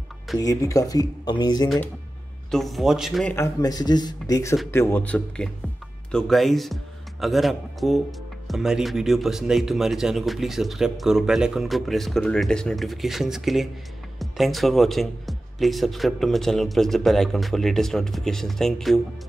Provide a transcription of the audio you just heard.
तो ये भी काफ़ी अमेजिंग है। तो वॉच में आप मैसेजेस देख सकते हो व्हाट्सएप के। तो गाइज़ अगर आपको हमारी वीडियो पसंद आई तो हमारे चैनल को प्लीज़ सब्सक्राइब करो, बेल आइकन को प्रेस करो लेटेस्ट नोटिफिकेशंस के लिए। Thanks for watching. Please subscribe to my channel, press the bell icon for latest notifications. Thank you.